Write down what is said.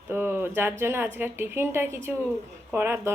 তো যার জন্য আজকের টিফিনটা কিছু করার।